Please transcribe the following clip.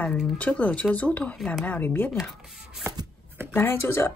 Trước giờ chưa rút thôi, làm nào để biết nhỉ? Đây, chỗ giữa.